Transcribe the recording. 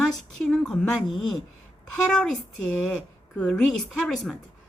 시키는 것만이 테러리스트의 그 reestablishment.